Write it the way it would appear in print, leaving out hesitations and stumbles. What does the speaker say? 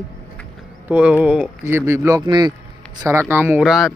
तो ये B block में सारा काम हो रहा है।